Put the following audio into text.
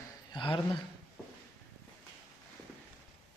Гарна.